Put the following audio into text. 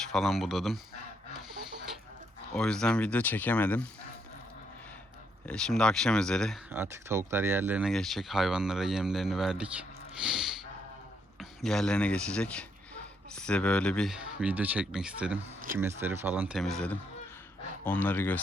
Falan budadım. O yüzden video çekemedim. Şimdi akşam üzeri artık tavuklar yerlerine geçecek. Hayvanlara yemlerini verdik. Yerlerine geçecek. Size böyle bir video çekmek istedim. Kümesleri falan temizledim. Onları göstereyim.